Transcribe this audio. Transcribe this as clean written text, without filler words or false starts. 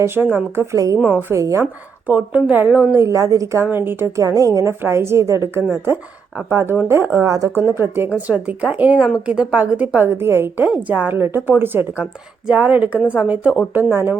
ശേഷം നമുക്ക് flame off ചെയ്യാം. അപ്പോൾ ഒട്ടും വെള്ളമൊന്നും ഇല്ലാതിരിക്കാൻ വേണ്ടിയിട്ടൊക്കെയാണ് ഇങ്ങനെ ഫ്രൈ ചെയ്തെടുക്കുന്നത്. അപ്പോൾ അതുകൊണ്ട് അതൊക്കെ ഒന്ന് പ്രത്യേകം ശ്രദ്ധിക്കുക. ഇനി നമുക്കിത് പകുതി പകുതിയായിട്ട് ജാറിലിട്ട് പൊടിച്ചെടുക്കാം. ജാറെടുക്കുന്ന സമയത്ത് ഒട്ടും നനവ്.